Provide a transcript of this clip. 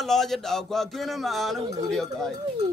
Lɔc da kua kën maan wut ye baai.